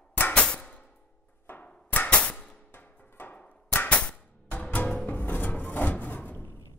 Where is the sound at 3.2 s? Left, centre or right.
Left.